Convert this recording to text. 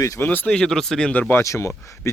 Виносний гідроциліндр бачимо.